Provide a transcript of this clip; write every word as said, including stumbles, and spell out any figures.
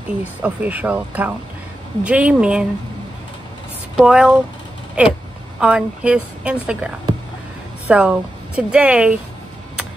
Is official account, Jaemin spoil it on his Instagram. So today,